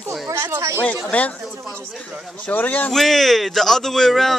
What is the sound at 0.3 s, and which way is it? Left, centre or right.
Speech, right.